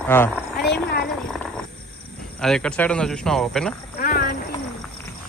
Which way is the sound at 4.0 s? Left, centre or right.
Left.